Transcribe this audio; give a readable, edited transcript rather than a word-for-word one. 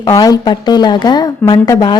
Oil పట్టేలాగా మంట బాగా.